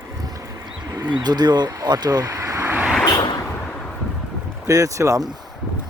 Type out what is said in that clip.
যদিও অটো পেয়েছিলাম।